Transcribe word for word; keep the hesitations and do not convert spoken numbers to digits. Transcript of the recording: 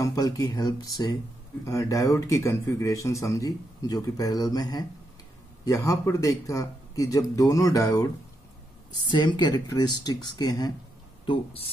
Example की help से diode की कॉन्फ़िगरेशन समझी जो कि पैरेलल में है। यहाँ पर देखा कि जब दोनों diode same characteristics के हैं तो।